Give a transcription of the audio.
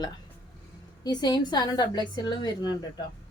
ഈ സെയിം സാധനം XXL വരുന്നുണ്ട് കേട്ടോ.